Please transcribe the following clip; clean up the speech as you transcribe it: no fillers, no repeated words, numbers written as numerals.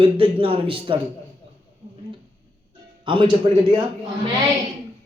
వ్యర్థ జ్ఞానం ఇస్తాడు. ఆమె చెప్పండి గట్టిగా.